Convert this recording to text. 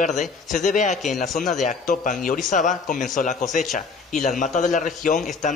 Verde se debe a que en la zona de Actopan y Orizaba comenzó la cosecha y las matas de la región están